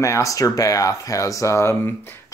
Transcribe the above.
Master bath has